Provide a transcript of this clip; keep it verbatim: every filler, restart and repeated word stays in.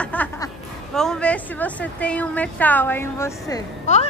Vamos ver se você tem um metal aí em você. Ó,